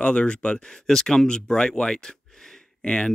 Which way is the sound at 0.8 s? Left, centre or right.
Centre.